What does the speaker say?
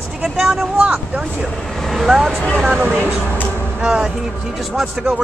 To get down and walk, don't you? He loves being on a leash. He just wants to go where